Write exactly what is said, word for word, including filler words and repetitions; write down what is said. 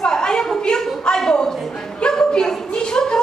А я купил, I bought it. Я купил, ничего.